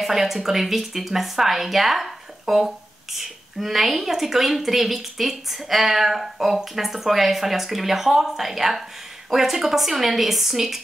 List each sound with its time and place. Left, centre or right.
0.0 s a woman's voice: centre